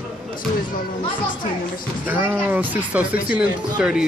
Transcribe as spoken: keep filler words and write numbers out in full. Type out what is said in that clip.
Two is Lalani sixteen, number sixteen. Oh, six, so sixteen and thirty.